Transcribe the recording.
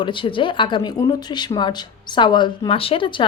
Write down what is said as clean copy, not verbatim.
করেছে যে আগামী 29 মার্চ শাওয়াল মাসের